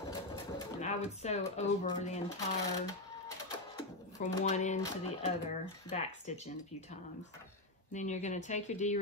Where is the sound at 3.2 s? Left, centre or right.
Centre.